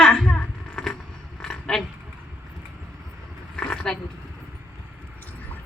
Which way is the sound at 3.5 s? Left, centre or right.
Centre.